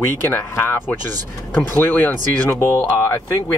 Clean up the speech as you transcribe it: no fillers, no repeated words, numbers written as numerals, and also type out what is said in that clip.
Week and a half, which is completely unseasonable. I think we